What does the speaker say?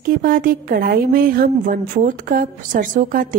इसके बाद एक कढ़ाई में हम 1/4 कप सरसों का तेल।